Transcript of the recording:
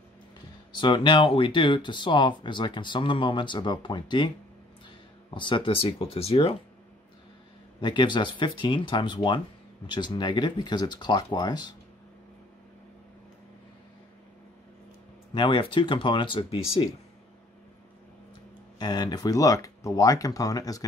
So now what we do to solve is I can sum the moments about point D. I'll set this equal to 0. That gives us 15 times 1, which is negative because it's clockwise. Now we have two components of BC. And if we look, the y component is going